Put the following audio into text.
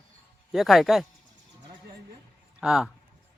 एक आहे काय? हां.